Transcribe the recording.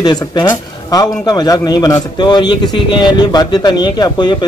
दे सकते हैं, आप उनका मजाक नहीं बना सकते हो। और ये किसी के लिए बाध्यता नहीं है कि आपको ये।